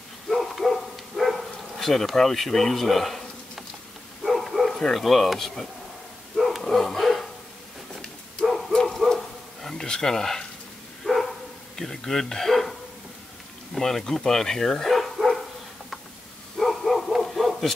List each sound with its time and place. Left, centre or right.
0.3 s bow-wow: centre
4.7 s speech: centre
5.0 s speech: centre
6.3 s bow-wow: centre
6.6 s dog: centre
8.4 s bow-wow: left
8.8 s dog: centre
9.1 s bow-wow: centre
9.8 s speech: centre
11.1 s dog: centre
11.7 s speech: centre
13.7 s speech: centre
16.5 s bow-wow: centre